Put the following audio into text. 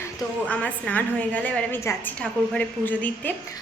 তো আমার স্নান হয়ে গেলে, এবার আমি যাচ্ছি ঠাকুর ঘরে পুজো দিতে।